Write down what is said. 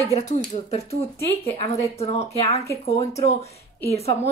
Gratuito per tutti, che hanno detto, no, che anche contro il famoso